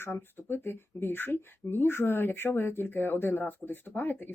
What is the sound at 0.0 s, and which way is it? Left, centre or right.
Speech, left.